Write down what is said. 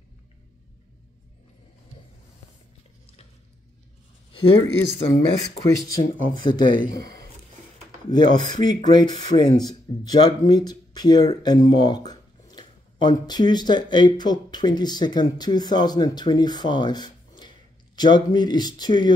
Here is the math question of the day. There are three great friends, Jagmeet, Pierre, and Mark. On Tuesday, April 22nd, 2025, Jagmeet is 2 years